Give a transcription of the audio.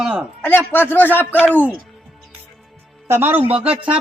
અલ્યા, પથરો સાફ કરું. તમારું મગજ સાફ.